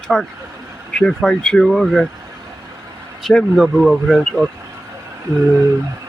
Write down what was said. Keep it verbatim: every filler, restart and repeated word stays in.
Tak się fajczyło, że ciemno było wręcz od yy,